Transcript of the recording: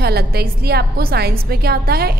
लगता है, इसलिए आपको साइंस में क्या आता है?